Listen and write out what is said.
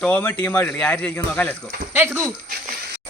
ടോമ ടീമായിട്ട് കളി. ആര് ജയിക്കും നോക്കാം. Let's go. Let's go.